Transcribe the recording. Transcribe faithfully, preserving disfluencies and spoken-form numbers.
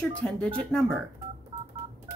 Your ten digit number?